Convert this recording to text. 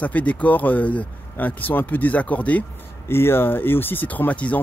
Ça fait des corps qui sont un peu désaccordés et aussi c'est traumatisant.